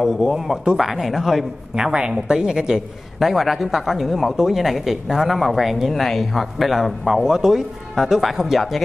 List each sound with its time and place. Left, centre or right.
0.0 s speech: centre
1.9 s a woman's voice: right
3.2 s speech: centre